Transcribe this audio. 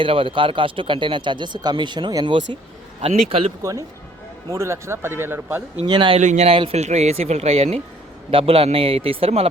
Hyderabad car cost, container charges, commission, NOC అన్నీ కలుపుకొని 3,10,000 రూపాయలు. Engine oil filter, AC filter అవన్నీ డబ్బులు అన్నయ్య అయితే ఇస్తారు. మళ్ళీ.